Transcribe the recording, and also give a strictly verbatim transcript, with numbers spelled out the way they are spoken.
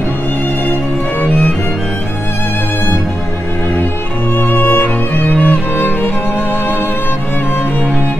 (no speech)